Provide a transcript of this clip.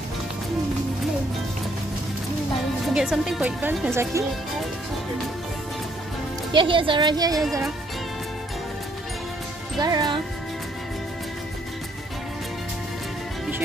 Get something for Iqbal and Zaki. Here, here, Zara. Here, here, Zara. Zara.